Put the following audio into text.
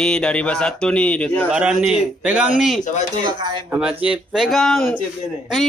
Ini dari Basatu nih, duit lebaran nih. Pegang nih. Sama Cip. Sama Cip, pegang. Ini.